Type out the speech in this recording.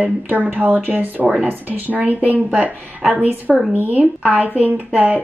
dermatologist or an esthetician or anything, but at least for me, I think that